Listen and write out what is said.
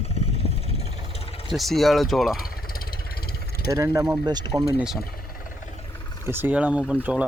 જે શિયાળો ચોળા એરંડામાં best combination કે શિયાળામાં પણ ચોળા.